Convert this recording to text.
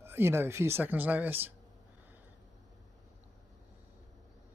A few seconds notice.